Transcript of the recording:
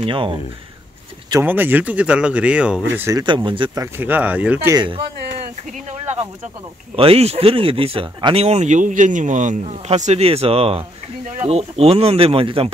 조만간 12개 달라 그래요. 그래서 일단 먼저 딱 해가 10개. 이거는 그린 올라가 무조건 오케이. 어이, 그런 게 어디 있어. 아니, 오늘 여국장님은 파3에서 그린 올라가 무조건. 오는데 뭐 일단.